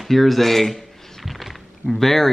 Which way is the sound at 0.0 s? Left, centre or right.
Centre.